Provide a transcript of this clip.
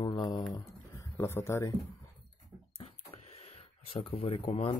La fătare. Așa că vă recomand.